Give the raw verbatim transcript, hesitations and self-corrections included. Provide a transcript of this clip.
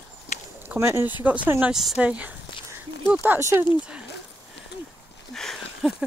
Comment if you've got something nice to say. Your dachshund.